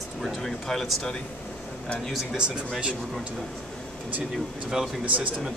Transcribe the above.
We're doing a pilot study, and using this information we're going to continue developing the system.